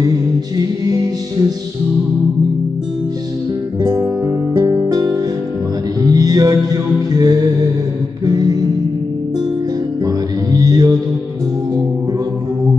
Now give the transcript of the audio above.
De Jesus. Maria, que eu quero bem, Maria do puro amor.